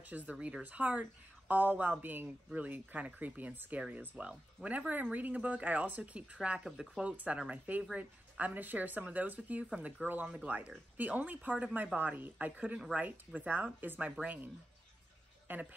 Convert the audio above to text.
The reader's heart, all while being really kind of creepy and scary as well. Whenever I'm reading a book, I also keep track of the quotes that are my favorite. I'm going to share some of those with you from The Girl on the Glider. The only part of my body I couldn't write without is my brain. And a